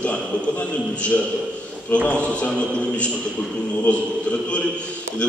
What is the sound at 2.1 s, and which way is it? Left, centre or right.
Speech, left.